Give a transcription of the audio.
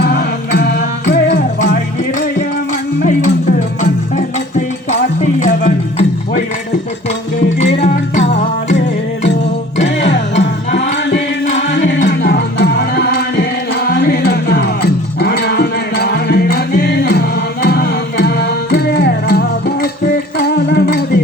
வாய் நிறைய மண்ணை உண்டு மண்டலத்தை காட்டியவன் ஓய்வெடுத்து தூங்குகிறான் தாலேலோ. நானே நானே நன்னா தானே நானே நன்னா தானே நானே நன்னே நானா. ஆபத்து காலமதில்.